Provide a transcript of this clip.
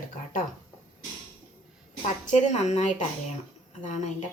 എടുക്കാം കേട്ടോ. പച്ചരി നന്നായിട്ട് അരയണം, അതാണ് അതിന്റെ.